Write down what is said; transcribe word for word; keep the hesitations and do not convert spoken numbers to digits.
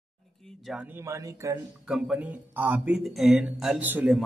की जानी मानी company Abid and Al Suleman.